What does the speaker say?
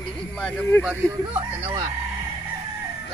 Dili man sa baryo no, tanawa.